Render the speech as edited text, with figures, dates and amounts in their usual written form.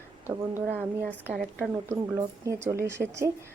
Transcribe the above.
তো বন্ধুরা, আমি আজকে আরেকটা নতুন ব্লগ নিয়ে চলে এসেছি।